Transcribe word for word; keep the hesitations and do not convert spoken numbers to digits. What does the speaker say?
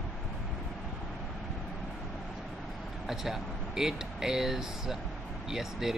अच्छा, it is, yes, there.